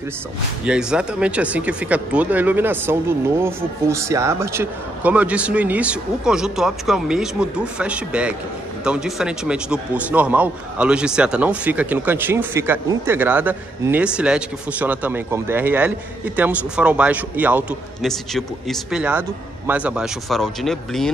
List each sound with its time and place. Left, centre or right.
0.7 s speech: centre